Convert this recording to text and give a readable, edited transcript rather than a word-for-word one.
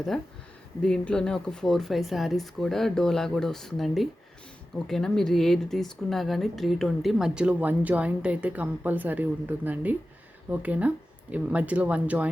కదా. దీంట్లోనే ఒక 4-5 శారీస్ కూడా డోలా కూడా వస్తుందండి. ఓకేనా? మీరు ఏది తీసుకున్నా కానీ 320, మధ్యలో వన్ జాయింట్ అయితే కంపల్సరీ ఉంటుందండి. ఓకేనా? మధ్యలో వన్ జాయింట్.